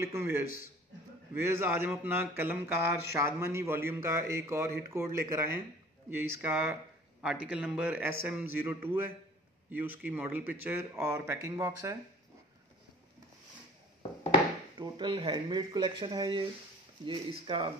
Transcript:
वालेकुम व्यूअर्स, आज हम अपना कलमकार शादमानी वॉल्यूम का एक और हिट कोड लेकर आए हैं। ये इसका article number SM02 है। ये उसकी मॉडल पिक्चर और पैकिंग बॉक्स है। Total handmade collection है ये। इसका।